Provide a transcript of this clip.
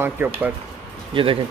आँख के ऊपर, ये देखें।